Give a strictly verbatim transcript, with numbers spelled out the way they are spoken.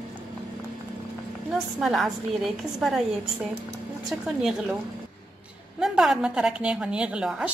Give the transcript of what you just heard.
نص ملعقة صغيرة كزبرة يابسة. نتركهم يغلوا. من بعد ما تركناهم يغلوا.